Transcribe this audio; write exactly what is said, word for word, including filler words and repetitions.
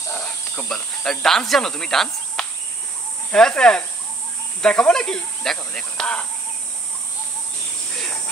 খুব ভালো। ডান্স জানো তুমি? ডান্স? হ্যাঁ স্যার, দেখাবো নাকি? দেখাও দেখাও।